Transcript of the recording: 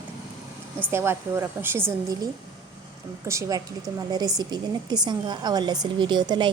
नुसत्या वाफेवर आपण शिजून दिली. कशी वाटली तुम्हाला रेसिपी ते नक्की सांगा. आवडला असेल व्हिडिओ तर लाईक.